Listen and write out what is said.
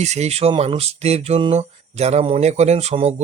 সেই সব মানুষদের জন্য যারা মনে করেন সমগ্র।